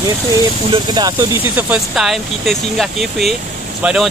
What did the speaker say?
Cafe Pulut Kedah. So this is the first time kita singgah cafe sebab ada orang.